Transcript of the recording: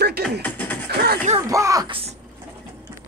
Freaking crack your box!